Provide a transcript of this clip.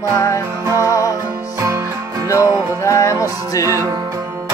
My heart, I know what I must do.